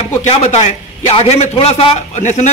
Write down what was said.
आपको क्या बताएं कि आगे में थोड़ा सा नेशनल।